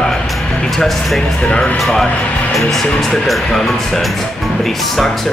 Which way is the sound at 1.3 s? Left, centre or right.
Left.